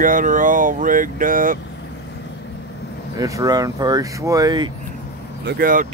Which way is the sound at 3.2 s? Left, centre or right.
Centre.